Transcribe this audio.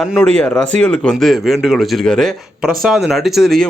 தன்னுடைய ரசிகர்களுக்கு வந்து வேண்டுகோள் வச்சிருக்காரு. பிரசாந்த் நடித்ததுலேயே.